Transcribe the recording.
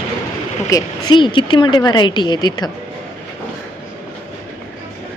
Okay, C किती मोठे variety आहे तिथं.